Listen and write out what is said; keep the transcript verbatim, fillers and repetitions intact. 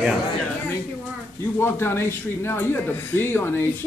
Yeah. I mean, You are. You walk down H Street now, you have to be on H.